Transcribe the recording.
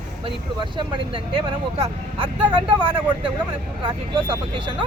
మరి ఇప్పుడు వర్షం పడిందంటే మనం ఒక అర్ధ గంట వాన కొడితే కూడా మనకు ట్రాఫిక్లో సఫకేషన్.